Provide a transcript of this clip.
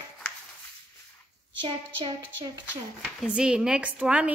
Check, check, check, check. Z, next one.